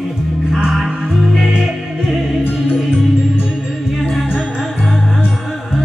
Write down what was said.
갔느냐.